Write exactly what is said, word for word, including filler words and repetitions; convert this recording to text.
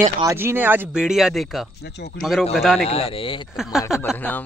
आजी ने आज भेड़िया देखा, मगर वो गधा निकला। अरे तुम्हारा तो बदनाम।